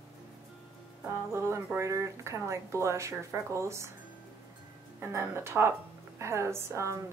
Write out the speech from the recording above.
A little embroidered kind of like blush or freckles. And then the top has